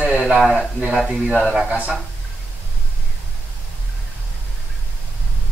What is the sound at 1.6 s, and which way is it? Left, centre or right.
Speech, right.